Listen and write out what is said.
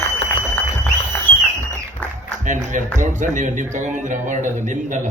And we are proud, sir. ನೀವು ತೊಗೊಂಬಂದ್ರೆ award ಅದು ನಿಮ್ದಲ್ಲ.